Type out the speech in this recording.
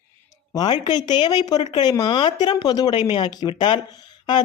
வாழ்க்கை தேவை பொருட்களை மாத்திரம் பொது உடைமையாக்கிவிட்டால்.